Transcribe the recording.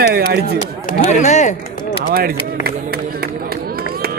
അടിച്ച് അവൻ അടിച്ചു.